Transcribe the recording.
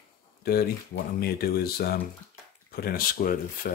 Dirty. What I may do is put in a squirt of